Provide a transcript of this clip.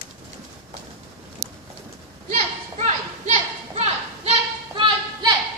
Left, right, left, right, left, right, left.